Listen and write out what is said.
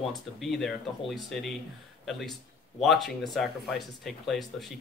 Wants to be there at the holy city, at least watching the sacrifices take place, though she